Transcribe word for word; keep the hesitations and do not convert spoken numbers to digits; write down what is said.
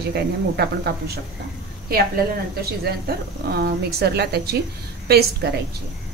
काही नाही, मोठा पण कापू शकता. हे आपल्याला नंतर शिजल्यानंतर मिक्सरला त्याची पेस्ट करायची.